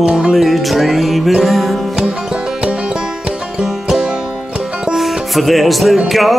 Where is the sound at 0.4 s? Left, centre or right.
Centre.